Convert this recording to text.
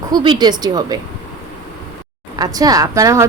খুবই টেস্টি হবে। আচ্ছা, আপনারা হয়তো